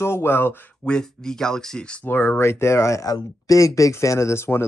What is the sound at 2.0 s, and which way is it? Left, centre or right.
Speech, left.